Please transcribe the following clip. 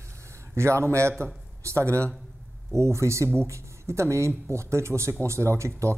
Já no Meta, Instagram ou Facebook, e também é importante você considerar o TikTok.